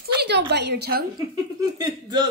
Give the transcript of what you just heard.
Please don't bite your tongue. It does.